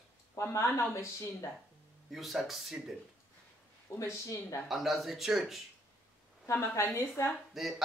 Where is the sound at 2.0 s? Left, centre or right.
Centre.